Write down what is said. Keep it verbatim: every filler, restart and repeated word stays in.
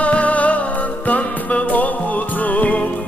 Mı olduk?